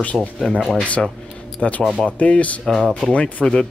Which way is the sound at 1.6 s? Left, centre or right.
Left.